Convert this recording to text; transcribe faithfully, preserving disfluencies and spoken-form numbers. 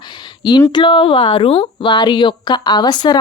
ఇంట్లో వారు వారి యొక్క అవసర.